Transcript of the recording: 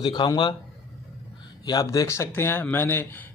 दिखाऊंगा। ये आप देख सकते हैं, मैंने।